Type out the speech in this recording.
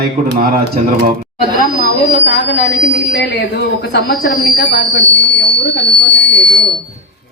నాయకుడు నారా చంద్రబాబు. భద్రం, మా ఊర్లో తాగడానికి నీళ్ళే లేదు. ఒక సంవత్సరం ఇంకా బాధపడుతున్నాం, ఎవరు కనుక్కోనే లేదు.